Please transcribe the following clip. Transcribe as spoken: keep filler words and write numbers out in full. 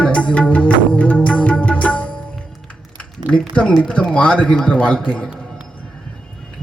ஐயோ. நித்தம் நித்தம் மாறுகின்ற வாழ்க்கைங்க.